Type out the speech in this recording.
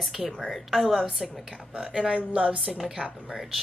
SK merch. I love Sigma Kappa and I love Sigma Kappa merch.